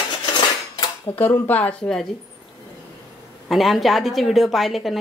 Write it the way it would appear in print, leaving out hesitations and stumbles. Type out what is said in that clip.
तर करून पहा अशी भाजी. आणि आमच्या आधीचे व्हिडिओ पाहिले का नाही?